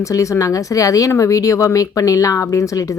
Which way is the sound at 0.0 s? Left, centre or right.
Left.